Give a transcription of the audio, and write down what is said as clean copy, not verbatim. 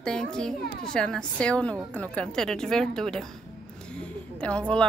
Tem aqui que já nasceu no canteiro de verdura. Então eu vou lá.